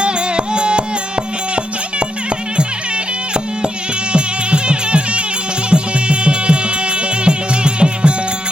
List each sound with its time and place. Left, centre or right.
0.0 s music: right
4.1 s music: right